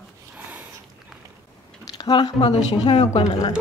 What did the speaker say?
好了，猫的学校要关门了。